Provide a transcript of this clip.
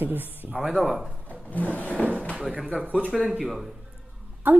থেকে এসেছি। আহমেদাবাদ। তো এখানকার খোঁজ পেলেন কিভাবে? আমি।